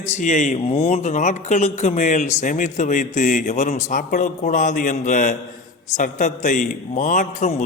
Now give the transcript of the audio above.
இறைச்சியை 3 நாட்களுக்கு மேல் சேமித்து வைத்து எவரும் சாப்பிடக்கூடாது என்ற சட்டத்தை மாற்றும்.